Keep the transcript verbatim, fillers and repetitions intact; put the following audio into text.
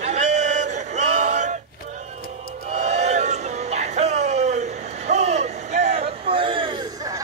Left, right, right, turn, left,